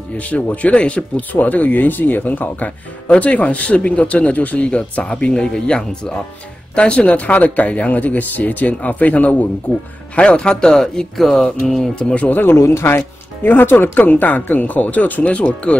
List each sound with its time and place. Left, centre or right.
0.2 s speech: left
1.3 s speech: left
4.6 s speech: left
7.2 s speech: left
10.1 s speech: left
11.1 s music: centre
11.6 s speech: centre
11.9 s speech: left
12.3 s speech: left
13.9 s speech: left